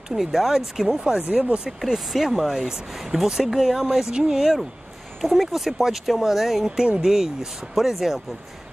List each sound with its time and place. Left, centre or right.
0.1 s speech: centre
1.2 s speech: right
1.7 s speech: centre
6.8 s speech: centre